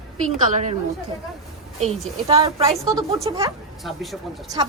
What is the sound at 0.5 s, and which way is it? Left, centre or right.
Speech, right.